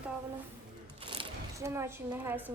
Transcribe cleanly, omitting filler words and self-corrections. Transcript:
Жіночий м'ягесенький.